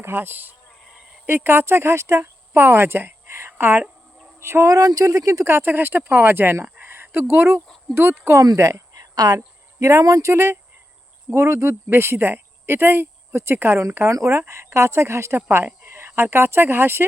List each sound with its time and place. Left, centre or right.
0.0 s a woman's voice: right
3.6 s speech: right
4.4 s speech: right
5.2 s speech: right
5.5 s speech: right
6.7 s a sound: right
7.9 s speech: right
8.4 s speech: right
9.8 s speech: right
11.9 s speech: right
13.3 s speech: right
14.1 s speech: right
15.4 s speech: right